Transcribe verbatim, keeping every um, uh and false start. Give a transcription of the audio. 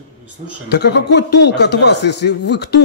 Слушаем. Так а какой толк от вас, если вы кто?